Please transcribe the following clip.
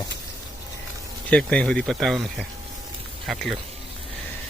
છેક ત્યાં સુધી પતાવવાનું છે આટલું.